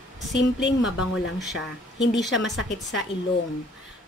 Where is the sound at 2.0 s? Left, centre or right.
Left.